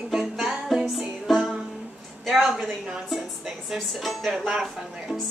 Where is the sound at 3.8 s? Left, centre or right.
Centre.